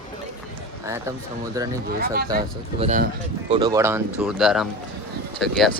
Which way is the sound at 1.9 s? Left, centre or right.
Right.